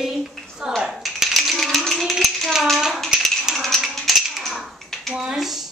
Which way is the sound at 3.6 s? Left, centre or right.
Centre.